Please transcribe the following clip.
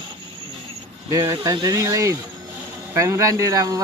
Dia time training lain. Time run dia dah.